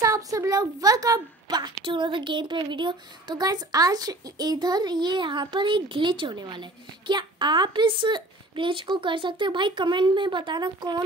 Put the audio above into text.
आप सब लोग welcome back to another game play video. तो गाइस आज इधर ये यहाँ पर एक ग्लिच होने वाला है, क्या आप इस ग्लिच को कर सकते हो? भाई कमेंट में बताना कौन।